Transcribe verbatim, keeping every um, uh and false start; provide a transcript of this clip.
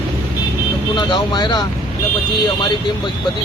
ચપ્પુના ઘાવ માર્યા અને પછી અમારી ટીમ બધી.